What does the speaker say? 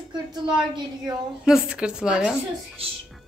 Tıkırtılar geliyor. Nasıl tıkırtılar ya? Sus.